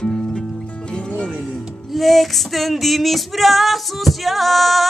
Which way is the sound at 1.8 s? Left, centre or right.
Centre.